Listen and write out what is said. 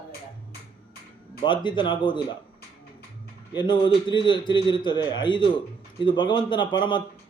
ಬಾಧಿತನಾಗುವುದಿಲ್ಲ ಎನ್ನುವುದು ತಿಳಿದಿರುತ್ತದೆ. 5. ಇದು ಭಗವಂತನ ಪರಮ.